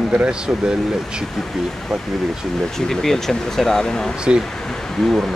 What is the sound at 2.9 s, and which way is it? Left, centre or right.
Speech, centre.